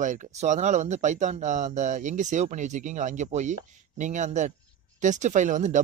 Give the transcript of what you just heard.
ஆயிருக்கு. ஸோ அதனால் வந்து பைத்தான் அந்த எங்கே சேவ் பண்ணி வச்சுருக்கீங்க அங்கே போய் நீங்கள் அந்த டெஸ்ட் ஃபைலை வந்து.